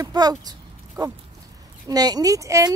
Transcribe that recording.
Poot. Kom. Nee, niet in.